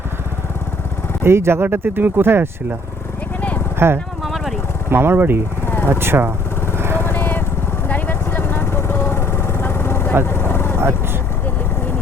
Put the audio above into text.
এই জায়গাটাতে তুমি কোথায় আসছিলা? এখানে? হ্যাঁ। আমার মামার বাড়ি। মামার বাড়ি? হ্যাঁ। আচ্ছা। তো মানে গাড়ি পাচ্ছিলাম না, টোটো বা কোনো গাড়ি পাচ্ছিলাম না, তাই আচ্ছা। তোমাদের থেকে লিফট নিয়ে।